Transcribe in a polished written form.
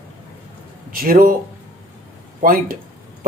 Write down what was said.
0.